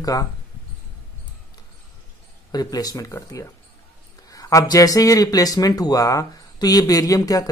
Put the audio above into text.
का रिप्लेसमेंट कर दिया। अब जैसे ये रिप्लेसमेंट हुआ तो ये बेरियम क्या